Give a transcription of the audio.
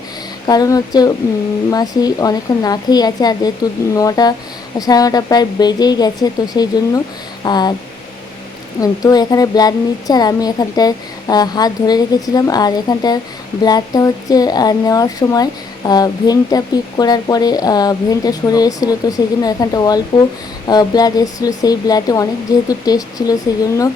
কারণ হচ্ছে মাসি অনেকক্ষণ না খেয়েই আছে, আর যেহেতু 9টা 9:30 প্রায় বেজেই গেছে, তো সেই জন্য। আর তো এখানে ব্লাড নিচ্ছে, আর আমি এখানটায় হাত ধরে রেখেছিলাম। আর এখানটায় ব্লাডটা হচ্ছে নেওয়ার সময় ভেনটা পিক করার পরে ভেনটা সরে এসেছিলো, তো সেই জন্য এখানটা অল্প ব্লাড এসেছিলো। সেই ব্লাডে অনেক যেহেতু টেস্ট ছিল সেই জন্য।